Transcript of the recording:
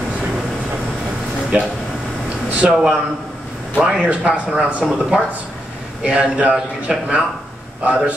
Yeah. So Brian here is passing around some of the parts, and you can check them out. There's